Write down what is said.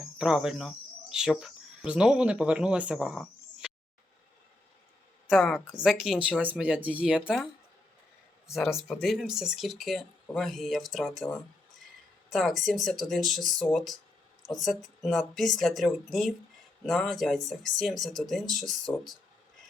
Правильно, щоб знову не повернулася вага. Так, закінчилась моя дієта. Зараз подивимося, скільки ваги я втратила. Так, 71 600. Оце після 3 днів на яйцях. 71 600.